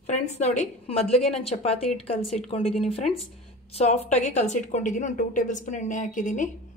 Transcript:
Friends ನೋಡಿ, ಮೊದಲಿಗೆ ನಾನು ಚಪಾತಿ ಹಿಟ್ಟು ಕಲಸಿಟ್ಕೊಂಡಿದ್ದೀನಿ ಫ್ರೆಂಡ್ಸ್. ಸಾಫ್ಟಾಗಿ ಕಲಸಿಟ್ಕೊಂಡಿದ್ದೀನಿ. ಒಂದು 2 ಟೇಬಲ್ ಸ್ಪೂನ್ ಎಣ್ಣೆ ಹಾಕಿದ್ದೀನಿ.